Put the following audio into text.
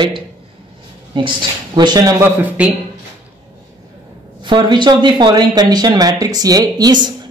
Right. Next, question number 50. For which of the following condition matrix A is